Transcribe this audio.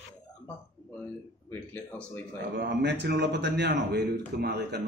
അമ്മ വീട്ടിൽ ഹൗസ് വൈഫായി. അപ്പോൾ അമ്മ അച്ഛനുള്ളപ്പോൾ തന്നെയാണോ വേലൂർക്ക് മാറി?